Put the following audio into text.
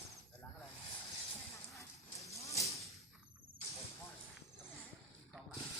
แต่หลังอะไร หกห้อง อีกสองหลัง